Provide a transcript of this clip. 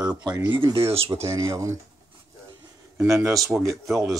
Airplane. You can do this with any of them. And then this will get filled as